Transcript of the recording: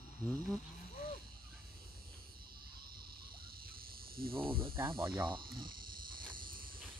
Đi vô gỡ cá bỏ giò.